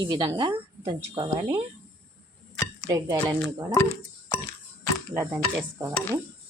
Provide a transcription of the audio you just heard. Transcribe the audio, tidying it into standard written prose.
ఈ విధంగా దంచుకోవాలి. రేగ్గాయలన్నీ కూడా ఇలా దంచేసుకోవాలి.